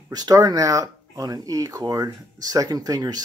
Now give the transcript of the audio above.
We're starting out on an E chord, second finger